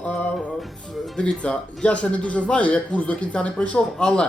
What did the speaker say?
Дивіться, я ще не дуже знаю, я курс до кінця не пройшов, але.